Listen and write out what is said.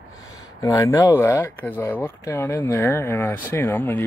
And I know that because I looked down in there and I seen them, and you